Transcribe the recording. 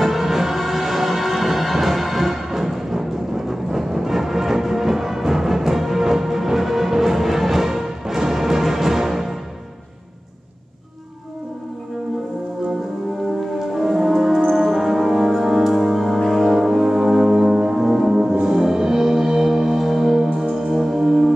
(no speech)